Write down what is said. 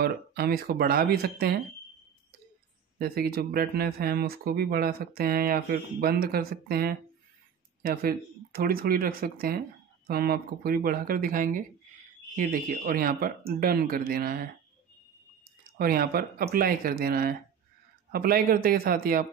और हम इसको बढ़ा भी सकते हैं, जैसे कि जो ब्राइटनेस है हम उसको भी बढ़ा सकते हैं या फिर बंद कर सकते हैं या फिर थोड़ी थोड़ी रख सकते हैं। तो हम आपको पूरी बढ़ा कर दिखाएंगे। ये देखिए, और यहाँ पर डन कर देना है और यहाँ पर अप्लाई कर देना है। अप्लाई करते के साथ ही आप।